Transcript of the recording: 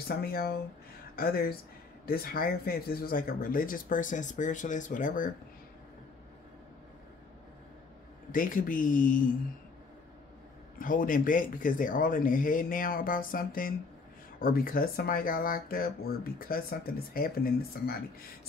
Some of y'all, others, this Hierophant, this was like a religious person, spiritualist, whatever. They could be holding back because they're all in their head now about something, or because somebody got locked up, or because something is happening to somebody.